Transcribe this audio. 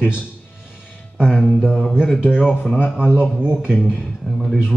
And we had a day off, and I love walking, and we had these